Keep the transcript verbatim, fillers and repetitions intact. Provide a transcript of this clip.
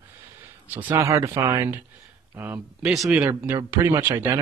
So it's not hard to find. Um, basically, they're, they're pretty much identical.